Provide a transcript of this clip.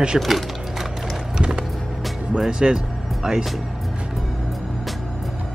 Pressure plate. But it says icing.